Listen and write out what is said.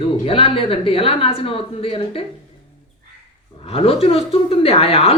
ఎలా లేదంటే ఎలా నాశనం అవుతుంది అని అంటే ఆలోచన వస్తుంటుంది. ఆ.